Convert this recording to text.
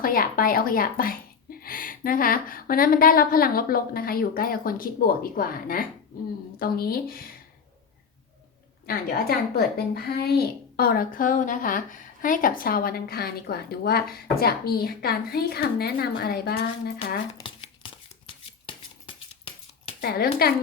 ขยะไปเอาขยะไป นะคะวันนั้นมันได้รับพลังลบๆนะคะ อยู่ใกล้กับคนคิดบวกดีกว่านะตรงนี้ เดี๋ยวอาจารย์เปิดเป็นไพ่ Oracle นะคะ ให้กับชาววันอังคารดีกว่า ดูว่าจะมีการให้คำแนะนำอะไรบ้างนะคะ แต่เรื่องการ